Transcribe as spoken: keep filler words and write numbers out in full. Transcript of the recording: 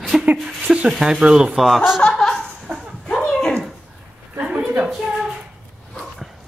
Such a hyper little fox. Come here. I'm gonna get you.